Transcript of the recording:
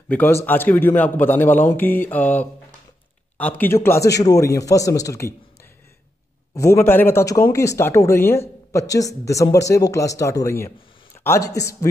Because आज के video में आपको बताने वाला हूं कि आपकी जो क्लासेस शुरू हो रही हैं फर्स्ट सेमेस्टर की, वो मैं पहले बता चुका हूं कि स्टार्ट हो रही हैं 25 दिसंबर से, वो क्लास स्टार्ट हो रही हैं। आज इस